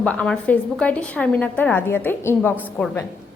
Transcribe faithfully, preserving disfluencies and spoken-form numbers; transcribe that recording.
বা আমার Facebook ID Sharmin Akter রাদিয়াতে inbox করবেন।